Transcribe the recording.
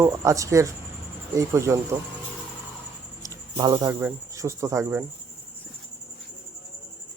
আজকের এই পর্যন্ত। ভালো থাকবেন, সুস্থ থাকবেন।